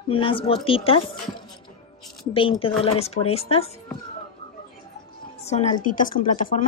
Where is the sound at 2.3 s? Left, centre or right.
Centre.